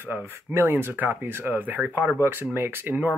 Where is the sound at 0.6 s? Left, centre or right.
Right.